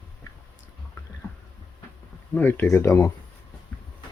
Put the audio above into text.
No i tutaj wiadomo.